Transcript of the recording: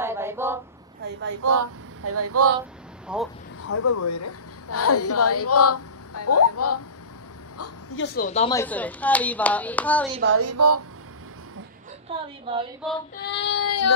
가위바위보. 가위바위보. 가위바위보. 가위바위보 왜 이래? 가위바위보. 가위바위보. 이겼어. 남아있어요. 가위바위보. 가위바위보. 가위바위보.